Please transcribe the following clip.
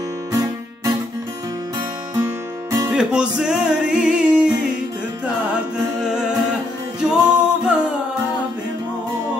E po zëri të tatë, gjova.